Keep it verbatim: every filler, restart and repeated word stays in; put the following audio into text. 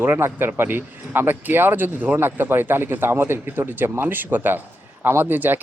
ধরে রাখতে পারি, আমরা কেয়ার যদি ধরে রাখতে পারি, তাহলে কিন্তু আমাদের ভিতরে যে মানসিকতা, আমাদের যে।